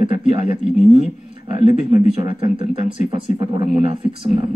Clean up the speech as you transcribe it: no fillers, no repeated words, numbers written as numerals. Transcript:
Tetapi ayat ini lebih membicarakan tentang sifat-sifat orang munafik sebenarnya.